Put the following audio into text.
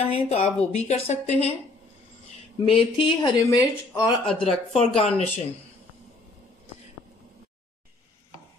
चाहें तो आप वो भी कर सकते हैं। मेथी, हरी मिर्च और अदरक फॉर गार्निशिंग।